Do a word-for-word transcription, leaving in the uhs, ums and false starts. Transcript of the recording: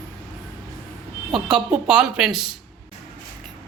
ఒక కప్పు పాలు ఫ్రెండ్స్.